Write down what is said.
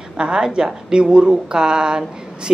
Ngahaja diwurukan.